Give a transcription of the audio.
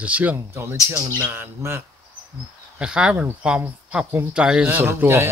จะเชื่อง จอมันเชื่องนานมาก คล้ายๆมันความภาคภูมิใจส่วนตัว